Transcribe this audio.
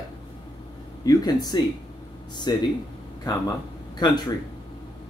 You can see city, comma, country.